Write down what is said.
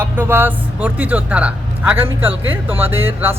স্বপ্নবাজ ভর্তি যোদ্ধারা, আগামীকালকে তোমাদের।